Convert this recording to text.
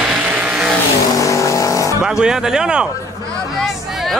Bagulho anda ali ou não?